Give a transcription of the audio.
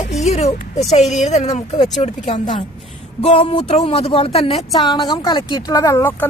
ഈ ഒരു ശൈലിയിൽ തന്നെ നമുക്ക് വെച്ച് പിടിപ്പിക്കാവുന്നതാണ്. ഗോമൂത്രവും അതുപോലെ തന്നെ ചാണകം കലക്കിയിട്ടുള്ള വെള്ളമൊക്കെ.